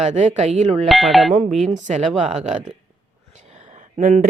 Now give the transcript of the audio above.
கையில் உள்ள பணமும் வீண் செலவு ஆகாது. நன்றி.